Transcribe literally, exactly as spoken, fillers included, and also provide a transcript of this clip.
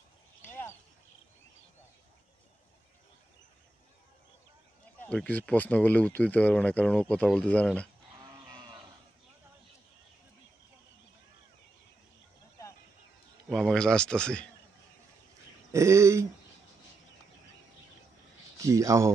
ওর কিছু প্রশ্ন করলে উত্তর দিতে পারবে না, কারণ ও কথা বলতে জানে না। ও আমার কাছে আসতেছে। এই কি আহ।